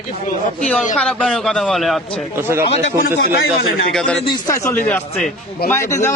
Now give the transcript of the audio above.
কি খারাপ কথা বলে যাচ্ছে। দর্শক, আপনারা আমাদের কোনো কথাই বলে শুনতেছিলেন যে আসলে ঠিকাদার- না, ইচ্ছায় চলে যাচ্ছে। বাড়িতে।